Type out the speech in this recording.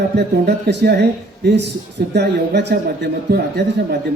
आपल्या तोंडात कशी आहे, हे सुद्धा योगाच्या माध्यमातून, अध्यात्माच्या माध्यमातून.